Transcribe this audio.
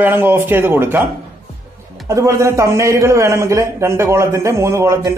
വേണമെങ്കിൽ ഓഫ് ചെയ്ത് കൊടുക്കാം. അതുപോലെ തന്നെ തംബ്നെയിലുകൾ വേണമെങ്കിൽ 2 കോളത്തിന്റെ 3 കോളത്തിന്റെ